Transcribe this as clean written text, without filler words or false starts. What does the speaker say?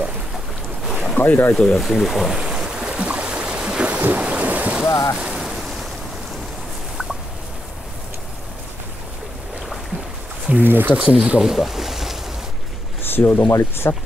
赤いライトでやってみるか。うわぁ。めちゃくちゃ水かぶった。潮止まりピシャッ。